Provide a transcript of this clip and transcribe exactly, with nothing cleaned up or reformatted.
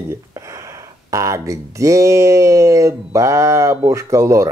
А где бабушка Лора?